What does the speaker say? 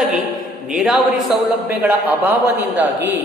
ನೀರಾವರಿ ಸೌಲಭ್ಯಗಳ ಅಭಾವದಿಂದಾಗಿ.